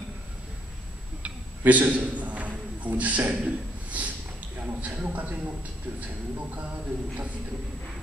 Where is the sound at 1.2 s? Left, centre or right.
Right.